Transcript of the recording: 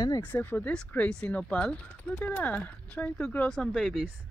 Except for this crazy nopal. Look at that, trying to grow some babies.